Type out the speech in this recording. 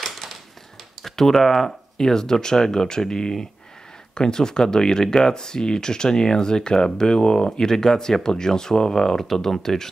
Która jest do czego, czyli końcówka do irygacji, czyszczenie języka było, irygacja poddziąsłowa, ortodontyczna.